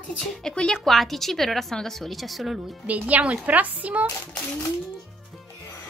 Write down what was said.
E quelli acquatici per ora stanno da soli, c'è solo lui. Vediamo il prossimo.